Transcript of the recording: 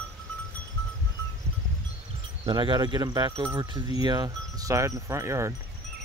Then I gotta get them back over to the side in the front yard.